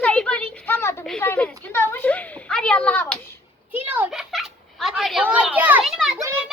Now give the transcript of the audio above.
İbolik. Tam adım İbrahim Enes Gündoğmuş. Hadi Allah'a boş. Tilok. Hadi Hocam. Benim adım.